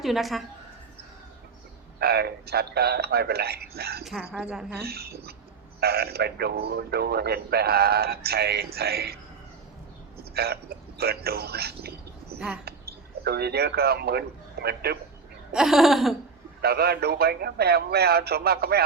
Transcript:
อยู่นะคะ เออชัดก็ไม่เป็นไรนะ ค่ะพระอาจารย์คะ ไปดูเห็นไปหาใครใครก็เปิดดูนะ ค่ะ ดูเยอะๆก็เหมือนตึ๊บเราก็ดูไปก็ไม่เอาส่วนมากก็ไม่